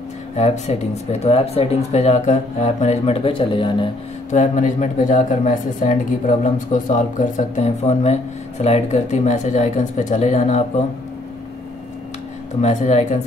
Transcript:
App settings पे। तो app settings पे जाकर ऐप मैनेजमेंट पे चले जाना है। तो ऐप मैनेजमेंट पे जाकर मैसेज सेंड की प्रॉब्लम्स को सॉल्व कर सकते हैं। फ़ोन में स्लाइड करते मैसेज आइकन्स पे चले जाना आपको। तो मैसेज आइकन्स।